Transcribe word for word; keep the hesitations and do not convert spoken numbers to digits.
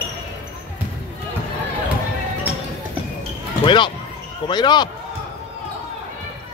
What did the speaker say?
Wait up. Go right up.